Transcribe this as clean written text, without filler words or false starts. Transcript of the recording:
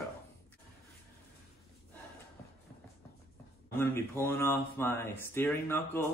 I'm gonna be pulling off my steering knuckle.